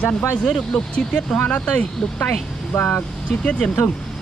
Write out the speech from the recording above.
Dàn vai dưới được đục chi tiết hoa lá tây, đục tay và chi tiết diềm thừng.